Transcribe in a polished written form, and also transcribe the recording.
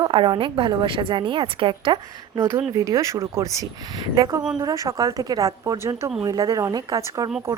আর অনেক ভালোবাসা জানিয়ে আজকে একটা নতুন ভিডিও শুরু করছি। দেখো বন্ধুরা, সকাল থেকে রাত পর্যন্ত মহিলাদের অনেক কাজকর্ম।